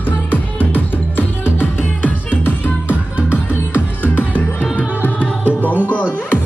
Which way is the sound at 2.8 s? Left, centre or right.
Right.